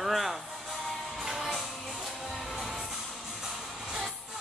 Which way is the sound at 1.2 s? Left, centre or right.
Centre.